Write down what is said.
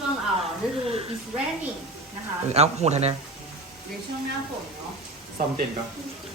ช่วงฤดู is raining นะคะ เออเอาหูแทนเนี่ย ในช่วงหน้าฝนเนาะ ซ้อมเต้นก่อน